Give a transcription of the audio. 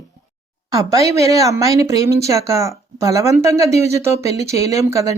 అబ్బాయి వేరే అమ్మాయిని ప్రేమించాక బలవంతంగా దివిజతో పెళ్లి చేయలేము కదండి.